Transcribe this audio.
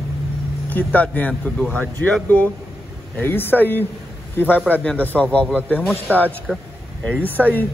que está dentro do radiador. É isso aí que vai para dentro da sua válvula termostática. É isso aí.